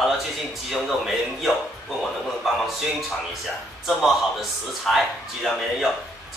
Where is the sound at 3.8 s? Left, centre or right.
Centre.